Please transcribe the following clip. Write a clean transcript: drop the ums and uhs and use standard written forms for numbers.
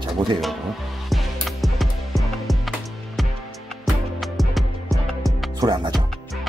잘 보세요, 여러분. 소리 안 나죠?